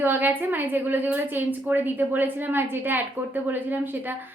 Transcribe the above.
দেওয়া গেছে, মানে যেগুলো যেগুলো চেঞ্জ করে দিতে বলেছিলাম আর যেটা অ্যাড করতে বলেছিলাম সেটা।